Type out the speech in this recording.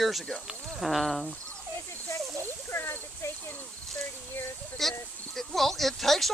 Years ago. Wow. Is it technique or has it taken 30 years for the... Well, it takes